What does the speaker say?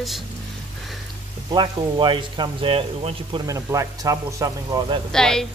The black always comes out, once you put them in a black tub or something like that, the black